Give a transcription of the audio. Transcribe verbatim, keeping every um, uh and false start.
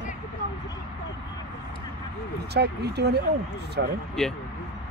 You take, you doing it all, Tony? Yeah.